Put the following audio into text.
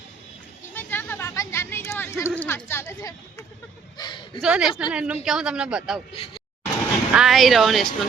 જો national handloom કે હું તમને બતાવું. આ રહ્યો નેશનલ.